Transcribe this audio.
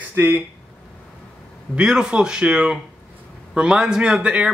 Beautiful shoe. Reminds me of the Air